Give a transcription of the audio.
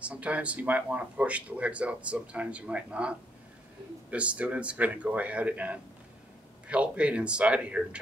Sometimes you might want to push the legs out, sometimes you might not. This student's going to go ahead and palpate inside of here and try.